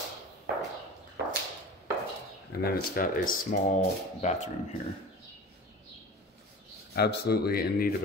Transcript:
And then it's got a small bathroom here. Absolutely in need of